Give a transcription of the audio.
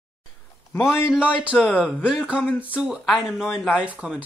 Moin Leute, willkommen zu einem neuen Live-Kommentar.